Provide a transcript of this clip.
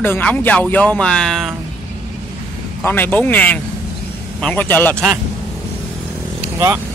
Đường ống dầu vô mà con này 4.000 mà không có trợ lực ha, không có.